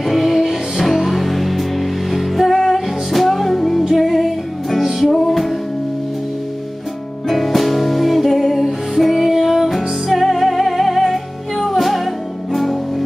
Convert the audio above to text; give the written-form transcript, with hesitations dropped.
It's you that is wondering is yours. And if we don't say a word.